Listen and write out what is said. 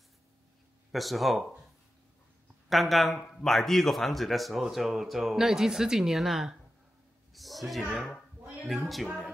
的时候，刚刚买第一个房子的时候就那已经十几年了。十几年了，09年。